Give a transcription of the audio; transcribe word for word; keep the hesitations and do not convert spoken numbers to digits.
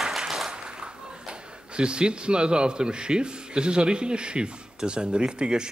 Sie sitzen also auf dem Schiff. Das ist ein richtiges Schiff. Das ist ein richtiges